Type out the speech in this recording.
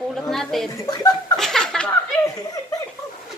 Pulot natin.